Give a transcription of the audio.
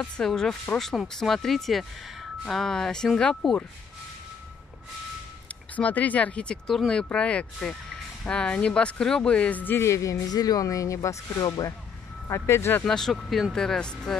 Уже в прошлом. Посмотрите Сингапур. Посмотрите архитектурные проекты. Небоскребы с деревьями, зеленые небоскребы. Опять же отношу к Pinterest.